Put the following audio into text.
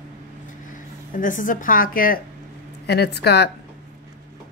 And this is a pocket, and it's got